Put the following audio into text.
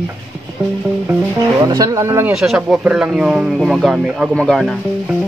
So ano lang yan, sa subwoofer lang yung gumagana.